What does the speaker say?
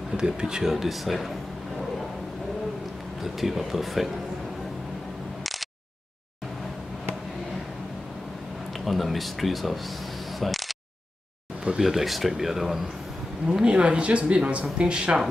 I take a picture of this side. The teeth are perfect. On the mysteries of science. Probably have to extract the other one. No need lah, he just bit on something sharp.